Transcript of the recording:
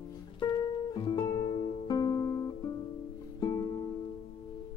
(no speech)